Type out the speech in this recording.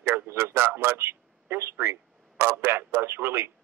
Because there's not much history of that. That's really